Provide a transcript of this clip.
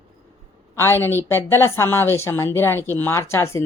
ఆయనని పెద్దల సమావేశ మందిరానికి మార్చాల్సింది.